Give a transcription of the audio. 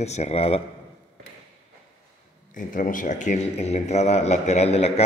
Cerrada. Entramos aquí en la entrada lateral de la casa.